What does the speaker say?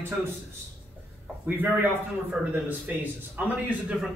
Mitosis. We very often refer to them as phases. I'm going to use a different